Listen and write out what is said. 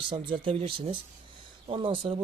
Düzeltebilirsiniz. Ondan sonra.